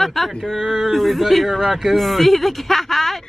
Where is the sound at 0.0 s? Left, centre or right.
Centre.